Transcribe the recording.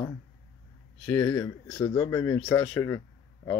שיסודו בממצא של.